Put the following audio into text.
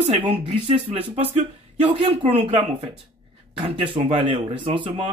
Ça, ils vont glisser sur les choses parce qu'il n'y a aucun chronogramme, en fait. Quand est-ce qu'on va aller au recensement?